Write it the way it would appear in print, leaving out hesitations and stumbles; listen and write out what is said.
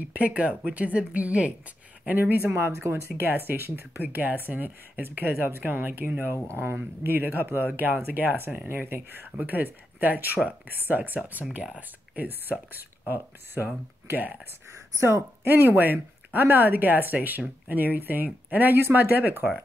Pickup, which is a V8. And the reason why I was going to the gas station to put gas in it is because I was going to, like, you know, need a couple of gallons of gas in it and everything. Because that truck sucks up some gas. It sucks up some gas. So anyway, I'm out of the gas station and everything. And I used my debit card.